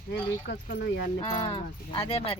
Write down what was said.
మేము తీసుకొచ్చుకున్నాం ఇవన్నీ. అదే మరి.